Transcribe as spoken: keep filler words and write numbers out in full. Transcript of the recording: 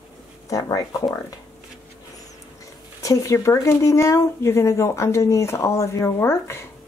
that right cord. Take your burgundy now, you're gonna go underneath all of your work.